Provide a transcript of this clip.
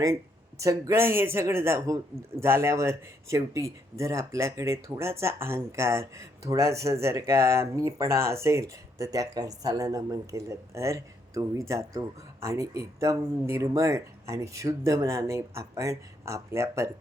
सगळं हे सगळं झाल्यावर शेवटी जर आपल्याकडे थोडासा अहंकार, थोडासा जर का मीपणा असेल तर त्या कळसाला नमन केलं तर तोही जातो आणि एकदम निर्मळ आणि शुद्ध मनाने आपण आपल्या.